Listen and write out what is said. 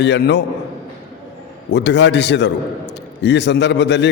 ಯನ್ನು ಉದ್ಘಾಟಿಸಿದರು. ಈ ಸಂದರ್ಭದಲ್ಲಿ.